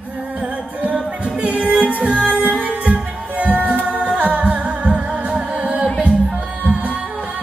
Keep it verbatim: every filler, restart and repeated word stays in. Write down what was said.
ถ้าเธอเป็นดินฉันจะเป็นยา เธอเป็นฟ้า